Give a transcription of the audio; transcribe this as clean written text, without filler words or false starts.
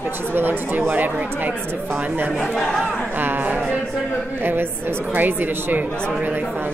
But she's willing to do whatever it takes to find them. And it was crazy to shoot. It was really fun.